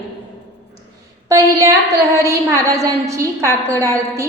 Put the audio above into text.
पहिल्या प्रहरी महाराजांची काकड आरती.